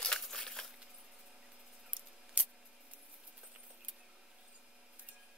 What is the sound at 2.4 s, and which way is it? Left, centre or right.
Scissors, right.